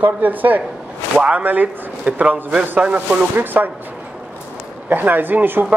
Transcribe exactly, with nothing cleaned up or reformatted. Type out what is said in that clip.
Pericardial sac وعملت ال transverse sinus وال oblique sinus. إحنا عايزين نشوف بقى.